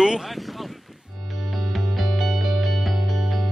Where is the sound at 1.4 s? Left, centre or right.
Centre.